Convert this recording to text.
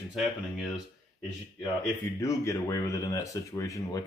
Happening is if you do get away with it in that situation, like